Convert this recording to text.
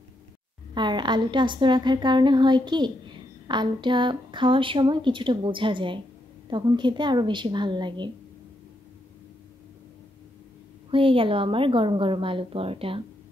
আর আলুটা আস্ত রাখার কারণে হয় কি, আলুটা খাওয়ার সময় কিছুটা বোঝা যায়, তখন খেতে আরও বেশি ভালো লাগে। হয়ে গেল আমার গরম গরম আলু পরোটা।